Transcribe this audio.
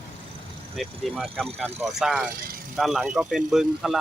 ในประติมากรรมการก่อสร้าง ด้านหลังก็เป็นบึงพระ